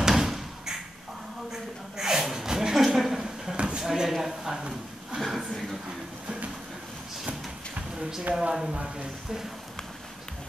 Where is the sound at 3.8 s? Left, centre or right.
Centre.